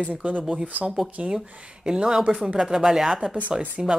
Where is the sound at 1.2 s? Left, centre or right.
Right.